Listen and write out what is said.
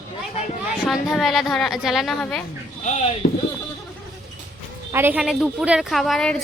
সন্ধ্যাবেলা ধরা জ্বালানো হবে। আর এখানে দুপুরের খাবারের।